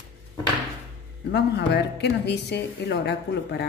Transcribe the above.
Vamos a ver qué nos dice el oráculo para